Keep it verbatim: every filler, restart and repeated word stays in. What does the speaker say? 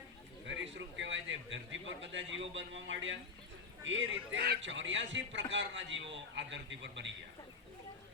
સરીસૃપ કહેવાય છે. ધરતી પર બધા જીવો બનવા માંડ્યા. એ રીતે ચોર્યાસી પ્રકારના જીવો આ ધરતી પર બની ગયા.